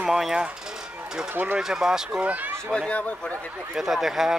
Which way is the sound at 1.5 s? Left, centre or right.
Centre.